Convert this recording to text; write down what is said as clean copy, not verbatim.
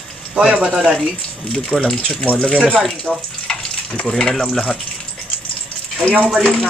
Toyo ba to, Daddy? Hindi ko alam. Check mo. Lagay mo. Saan galing to? Hindi ko rin alam lahat. Kaya ako balik na.